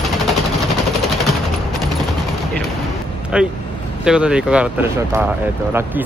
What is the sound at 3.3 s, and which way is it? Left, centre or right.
Speech, centre.